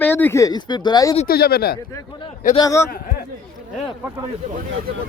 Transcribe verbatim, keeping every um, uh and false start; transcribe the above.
এদিকে স্পিড ধরে, এদিক তো যাবে না। এ দেখো।